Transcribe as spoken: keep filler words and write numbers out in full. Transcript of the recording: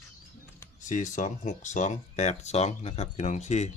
สี่สองหกสองแปดสองนะครับพี่น้องที่